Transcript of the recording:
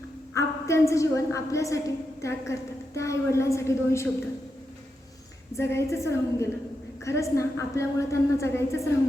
त्यांचं जीवन आपल्यासाठी त्याग करतात. त्या आईवडिलांसाठी दोन शब्द, जगायचंच राहून गेलं. खरंच ना, आपल्यामुळे त्यांना जगायचंच राहून.